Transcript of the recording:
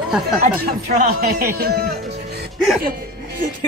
I jumped right.